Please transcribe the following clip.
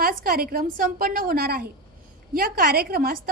हाच कार्यक्रम संपन्न होणार आहे. या कार्यक्रमास.